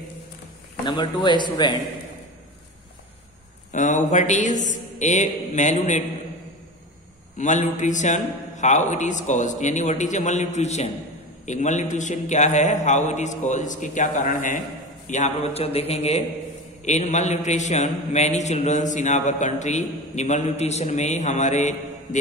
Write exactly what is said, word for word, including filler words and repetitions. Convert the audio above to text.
Number two है student, what is a malnutrition, how it is caused, यानी what is a malnutrition, एक मल nutrition क्या है, how it is cause, इसके क्या कारण है। यहाँ पर बच्चों देखेंगे, in malnutrition many childrens in our country, malnutrition में हमारे।